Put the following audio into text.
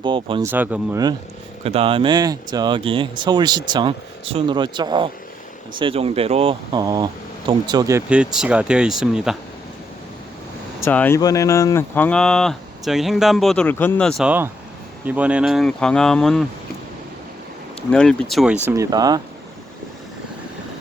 본사 건물, 그 다음에 저기 서울시청 순으로 쭉 세종대로 동쪽에 배치가 되어 있습니다. 자, 이번에는 저기 횡단보도를 건너서 이번에는 광화문을 비추고 있습니다.